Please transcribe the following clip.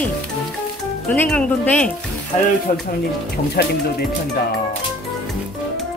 은행 강도인데. 자율 경찰님도 내 편이다.